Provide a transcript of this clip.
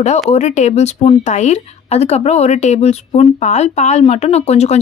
கூட 1 table spoon தயிர், அதுக்கப்புறம் 1 டேபிள் ஸ்பூன் பால். பால் மட்டும் நான் கொஞ்சம்.